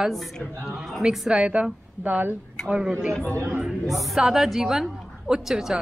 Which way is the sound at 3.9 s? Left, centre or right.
Centre.